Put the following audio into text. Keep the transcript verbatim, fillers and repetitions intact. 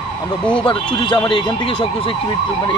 আমরা বহুবার চুরি চামারি এখান থেকে সব কিছু অ্যাক্টিভিটি মানে।